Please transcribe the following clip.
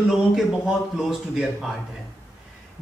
लोगों के बहुत close to their heart है।